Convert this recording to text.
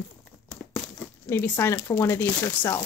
Maybe sign up for one of these yourself.